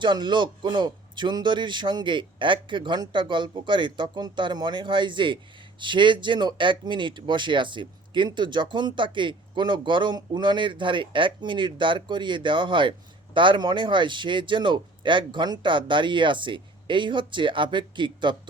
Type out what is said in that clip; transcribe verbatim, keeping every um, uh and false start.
লোক কোনো সুন্দরীর সঙ্গে এক ঘন্টা গল্প করে, তখন তার মনে হয় যে সে যেন এক মিনিট বসে আছে। কিন্তু যখন তাকে কোনো গরম উনানের ধারে এক মিনিট দাঁড় করিয়ে দেওয়া হয়, তার মনে হয় সে যেন এক ঘন্টা দাঁড়িয়ে আছে। এই হচ্ছে আপেক্ষিক তত্ত্ব।